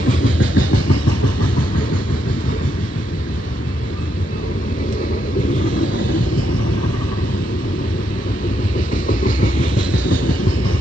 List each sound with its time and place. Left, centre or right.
0.6 s vehicle: left
5.7 s vehicle: left
8.7 s train: left